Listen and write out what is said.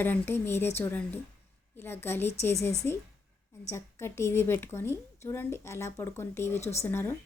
అంటే మీరే చూడండి, ఇలా గలీజ్ చేసేసి చక్కగా టీవీ పెట్టుకొని చూడండి ఎలా పడుకొని టీవీ చూస్తున్నారు.